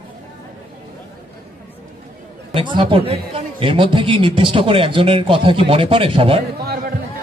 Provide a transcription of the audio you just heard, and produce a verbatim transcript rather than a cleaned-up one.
অনেক সাপোর্ট দেয়। এর মধ্যে কি নির্দিষ্ট করে একজনের কথা কি মনে পড়ে সবার?